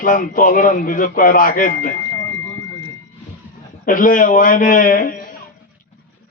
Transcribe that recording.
તોલડન બીજો કોઈ રાખે જ નહીં. એટલે એને.